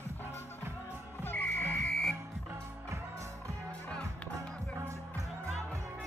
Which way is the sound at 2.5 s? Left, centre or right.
Right.